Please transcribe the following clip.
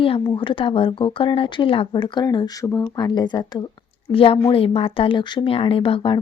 या मुहूर्तावर गोकर्णाची लागवड करणं शुभ मानले जातं. यामुळे माता लक्ष्मी आणि भगवान.